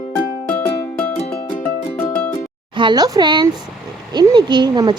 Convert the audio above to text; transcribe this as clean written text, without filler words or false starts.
hello friends, இன்றைக்கி நம்ம